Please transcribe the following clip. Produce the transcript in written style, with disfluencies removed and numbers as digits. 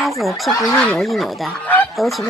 子屁股一扭一扭的，搂起。